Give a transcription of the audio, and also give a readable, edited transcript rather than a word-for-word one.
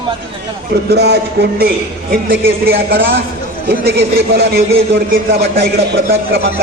Prithviraj Conde, Hind Kesari आखाडा, हिंद केसरी पहलवान योगेश दोडकेंचा बट्टा इकडे प्रथम क्रमांक.